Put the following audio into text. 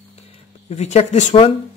If you check this one,